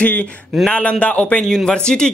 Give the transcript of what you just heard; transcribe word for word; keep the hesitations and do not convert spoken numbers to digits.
Nalanda open university.